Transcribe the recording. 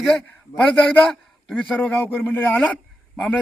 परत एकदा तुम्ही सर्व गावकरी मंडळी आलात. मामला.